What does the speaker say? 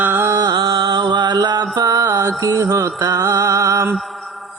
ওয়ালা পাখি হতাম।